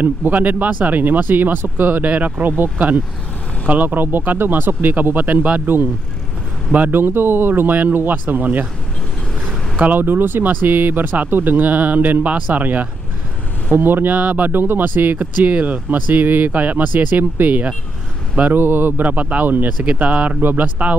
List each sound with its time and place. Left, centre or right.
0.0 s speech: right
6.9 s speech: right
9.8 s speech: right
18.5 s speech: right
19.0 s speech: right